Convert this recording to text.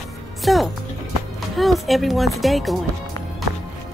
So, how's everyone's day going?